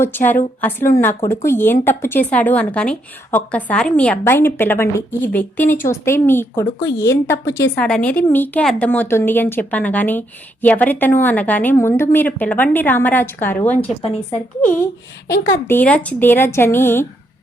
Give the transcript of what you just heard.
వచ్చారు? అసలు నా కొడుకు ఏం తప్పు చేశాడు అనగానే, ఒక్కసారి మీ అబ్బాయిని పిలవండి, ఈ వ్యక్తిని చూస్తే మీ కొడుకు ఏం తప్పు చేశాడనేది మీకే అర్థమవుతుంది అని చెప్పనగానే, ఎవరితను అనగానే ముందు మీరు పిలవండి రామరాజు గారు అని చెప్పనేసరికి ఇంకా ధీరజ్ ధీరజ్ అని.